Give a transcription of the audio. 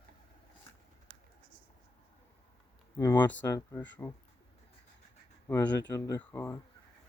І Марсель прийшов. Лежить, віддихає.